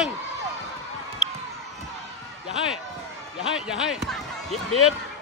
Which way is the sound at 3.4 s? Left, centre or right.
Centre.